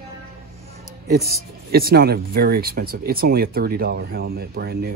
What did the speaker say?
It's not a very expensive. It's only a $30 helmet, brand new.